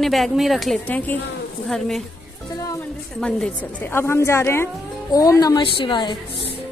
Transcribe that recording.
अपने बैग में ही रख लेते हैं कि घर में। चलो मंदिर चलते। अब हम जा रहे हैं ओम नमः शिवाय।